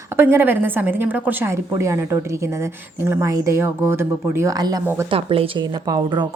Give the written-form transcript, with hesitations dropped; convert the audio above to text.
അപ്പോൾ ഇങ്ങനെ വരുന്ന സമയത്ത് നമ്മുടെ കുറച്ച് അരിപ്പൊടിയാണ് കേട്ടോ ഇട്ടിരിക്കുന്നത്. നിങ്ങൾ മൈദയോ ഗോതമ്പ് പൊടിയോ അല്ല മുഖത്ത് അപ്ലൈ ചെയ്യുന്ന പൗഡറോ.